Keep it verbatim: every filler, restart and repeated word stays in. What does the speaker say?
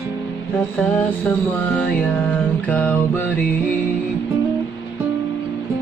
Atas semua yang kau beri.